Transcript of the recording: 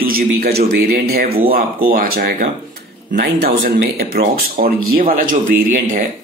GB का जो variant है वो आपको आ जाएगा 9,000 में अप्रॉक्स। और ये वाला जो वेरिएंट है